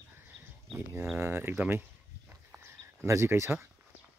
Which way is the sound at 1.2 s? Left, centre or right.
Right.